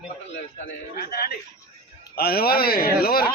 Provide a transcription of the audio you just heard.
నిలవాలి.